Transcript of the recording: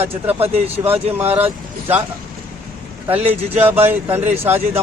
ఛత్రపతి శివాజీ మహారాజ్ తల్లి జిజాబాయి, తండ్రి షాజీ.